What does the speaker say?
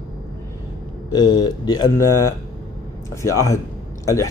لأن في عهد.